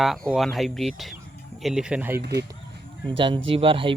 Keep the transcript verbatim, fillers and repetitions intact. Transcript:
One hybrid, elephant hybrid, Zanzibar hybrid.